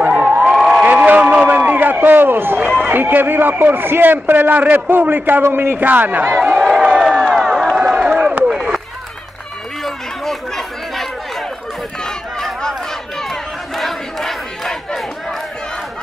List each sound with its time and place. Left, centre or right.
0.1 s crowd: centre
0.8 s a sound: right
2.8 s a man's voice: right
6.9 s crowd: centre
7.3 s a sound: centre
8.5 s run: centre
9.8 s chatter: centre
12.0 s a sound: centre
13.3 s crowd: centre